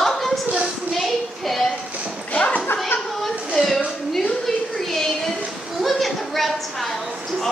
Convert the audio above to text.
Welcome to the snake pit at the St. Louis Zoo, newly created. Look at the reptiles just